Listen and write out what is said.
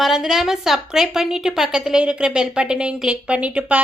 மறந்துடாம சப்ஸ்கிரைப் பண்ணிட்டு பக்கத்தில் இருக்கிற பெல் பட்டனையும் கிளிக் பண்ணிட்டு.